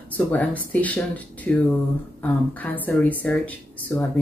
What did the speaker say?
So, but I'm stationed to cancer research. So I've been